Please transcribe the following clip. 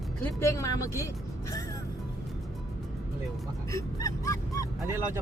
คลิปเด้งมาเมื่อกี้ เร็วมาก อันนี้เราจะ